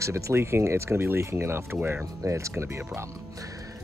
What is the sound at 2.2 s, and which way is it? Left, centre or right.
Speech, right.